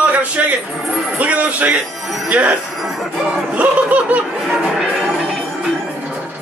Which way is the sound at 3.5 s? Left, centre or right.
Right.